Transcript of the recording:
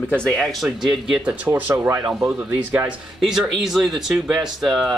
Because they actually did get the torso right on both of these guys. These are easily the two best